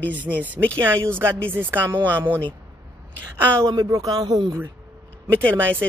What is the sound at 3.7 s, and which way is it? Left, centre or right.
Speech, right.